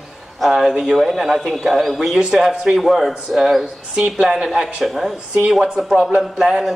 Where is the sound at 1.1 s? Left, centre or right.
Centre.